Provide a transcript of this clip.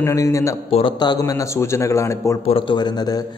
മുന്നണിയിൽ നിന്ന് പുറത്താകുമെന്ന സൂചനകളാണിപ്പോൾ പുറത്തുവരുന്നത്.